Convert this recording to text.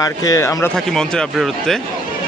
আমরা থাকি মন্ত্রী আব্রেরোতে।